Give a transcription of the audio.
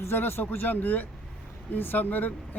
Düzene sokacağım diye insanların.